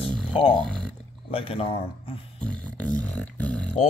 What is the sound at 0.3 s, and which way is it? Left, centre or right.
Speech, left.